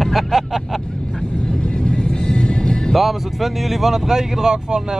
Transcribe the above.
Dames, wat vinden jullie van het rijgedrag van